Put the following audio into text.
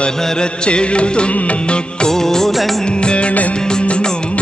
അവനരച്ചെഴുതുന്നു കോലങ്ങളെന്നും.